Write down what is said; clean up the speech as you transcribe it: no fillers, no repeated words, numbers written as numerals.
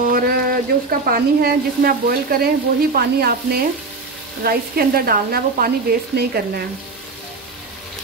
और जो उसका पानी है जिसमें आप बॉईल करें वही पानी आपने राइस के अंदर डालना है, वो पानी वेस्ट नहीं करना है।